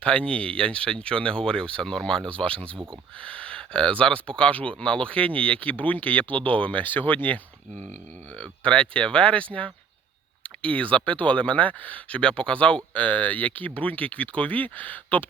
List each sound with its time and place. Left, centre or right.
0.0 s speech: left
3.2 s speech: left
8.4 s speech: left